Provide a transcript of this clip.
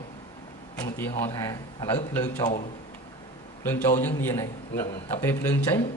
ខ្ញុំឧទាហរណ៍ថាឥឡូវភ្លើងចូលភ្លើងចូលយើងមានហើយ ហ្នឹង តែពេលភ្លើងចេញ។